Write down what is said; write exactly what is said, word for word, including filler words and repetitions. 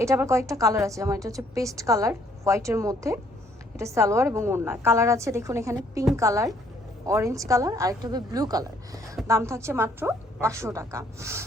এটা আবার কয়েকটা কালার আছে, যেমন এটা হচ্ছে পেস্ট কালার হোয়াইটের মধ্যে, এটা সালোয়ার এবং ওড়না। কালার আছে দেখুন এখানে pink colour, orange colour, আর একটা হবে ব্লু কালার। দাম থাকছে মাত্র পাঁচশো টাকা।